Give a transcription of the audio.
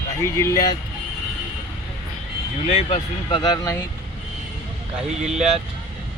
काही जिल्ह्यात जुलैपासून पगार नाहीत, काही जिल्ह्यात.